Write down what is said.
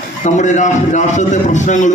നമ്മുടെ രാഷ്ട്രത്തെ പ്രശ്നങ്ങളും.